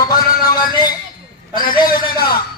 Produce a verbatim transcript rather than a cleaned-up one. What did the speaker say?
గోపాలరావు గారిని, మరి అదే విధంగా.